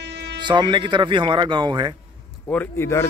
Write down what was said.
सामने की तरफ ही हमारा गांव है और इधर।